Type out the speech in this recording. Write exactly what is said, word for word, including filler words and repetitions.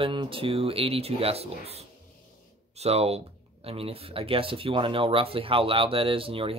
To eighty-two decibels. So, I mean, if I guess if you wanna know roughly how loud that is and you already